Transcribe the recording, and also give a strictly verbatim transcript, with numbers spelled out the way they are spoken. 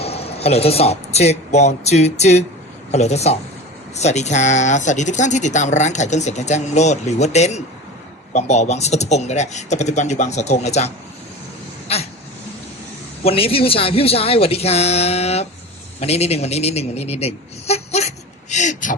ฮัลโหลทดสอบ check one two two ฮัลโหลทดสอบ สวัสดีครับสวัสดีทุกท่านที่ติดตามร้านขายเครื่องเสียงกลางแจ้งโลดหรือว่าเดน บางบ่อบางเสาธงก็ได้ แต่ปัจจุบันอยู่บางเสาธงนะจ๊ะ อ่ะ วันนี้พี่ผู้ชายพี่ผู้ชายสวัสดีครับวันนี้นิดหนึ่งวันนี้นิดหนึ่งวันนี้นิดหนึ่ง ขับ